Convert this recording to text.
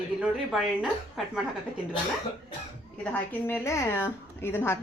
ಈಗ ಇಲ್ಲಿ ನೋಡ್ರಿ, ಬಾಳೆಹಣ್ಣು ಕಟ್ ಮಾಡಿ ಹಾಕಕತ್ತೀನಿ ನಾನು. ಇದು ಹಾಕಿದ ಮೇಲೆ ಇದನ್ನ ಹಾಕ್ಬೇಕು.